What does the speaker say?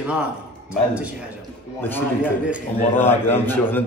ناضي. معلم. حتى شي حاجة. داكشي اللي كاين، أمور راضية، نمشيو حنا.